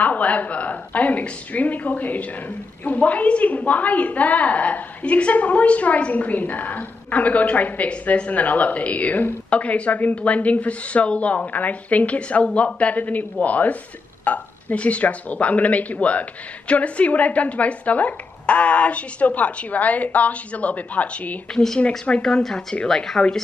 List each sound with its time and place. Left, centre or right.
0.0 s a woman's voice: left
22.2 s speech: centre